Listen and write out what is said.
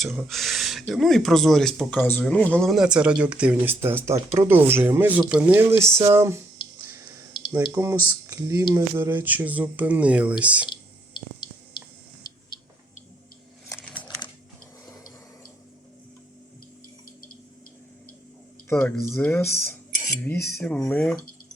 Цього. Ну і прозорість показує. Ну, головне — це радіоактивність тест. Так, продовжуємо. Ми зупинилися. На якому склі ми, до речі, зупинились? Так, ЗС 8 ми.